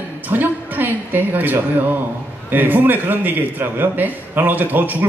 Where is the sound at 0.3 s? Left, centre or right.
Right.